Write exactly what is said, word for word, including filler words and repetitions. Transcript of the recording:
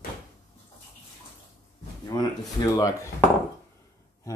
You want it to feel like